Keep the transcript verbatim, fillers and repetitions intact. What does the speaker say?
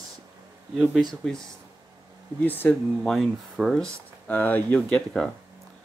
You basically, if you said mine first, uh, you'll get the car.